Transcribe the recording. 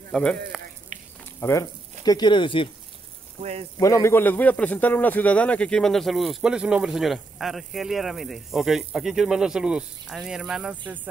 A ver, ¿qué quiere decir? Pues, bueno, amigos, les voy a presentar a una ciudadana que quiere mandar saludos. ¿Cuál es su nombre, señora? Argelia Ramírez. Ok, ¿a quién quiere mandar saludos? A mi hermano César.